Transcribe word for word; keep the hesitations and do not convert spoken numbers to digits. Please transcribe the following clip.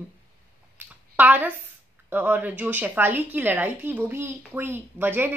पारस और जो शेफाली की लड़ाई थी वो भी कोई वजह।